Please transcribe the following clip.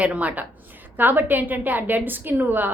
అనమాట. కాబట్టి ఏంటంటే ఆ డెడ్ స్కిన్.